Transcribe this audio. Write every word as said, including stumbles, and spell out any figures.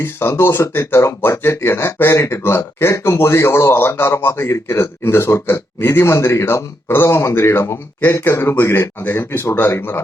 சந்தோஷத்தை தரும் பட்ஜெட் என பெயரிட்டுள்ளார். கேட்கும் போது எவ்வளவு அலங்காரமாக இருக்கிறது இந்த சொற்கள். நிதி மந்திரியிடம், பிரதம மந்திரியிடமும் கேட்க விரும்புகிறேன். அந்த எம்பி சொல்றார் இம்ரான்.